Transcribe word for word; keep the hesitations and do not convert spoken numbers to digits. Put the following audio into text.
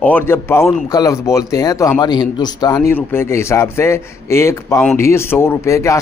और जब पाउंड का लफ्ज़ बोलते हैं तो हमारी हिंदुस्तानी रुपए के हिसाब से एक पाउंड ही सौ रुपये के।